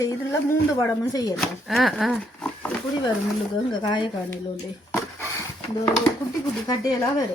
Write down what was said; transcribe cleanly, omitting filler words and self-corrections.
இதில் மூன்று படமும் செய்யலாம். இப்படி வரும் முள்ளுக்கு இங்கே காயக்காணியில் உண்டு. இந்த ஒரு குட்டி குட்டி கட்டையெல்லாம் வரும்.